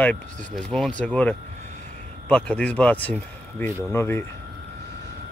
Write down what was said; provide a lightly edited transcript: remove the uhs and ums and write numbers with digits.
Stisne zvonce gore, pa kad izbacim video novi.